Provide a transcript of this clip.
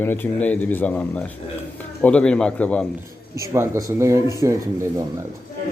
Yönetimdeydi bir zamanlar. O da benim akrabamdır. İş Bankası'nda üst yönetimdeydi onlar da.